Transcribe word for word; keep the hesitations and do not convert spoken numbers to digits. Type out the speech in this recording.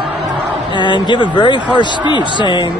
And give a very harsh speech saying,